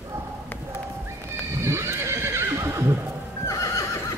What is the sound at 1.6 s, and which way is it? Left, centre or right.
Horse, right.